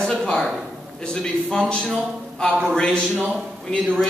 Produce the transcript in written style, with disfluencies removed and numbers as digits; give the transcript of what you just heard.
As a party is to be functional, operational. We need to raise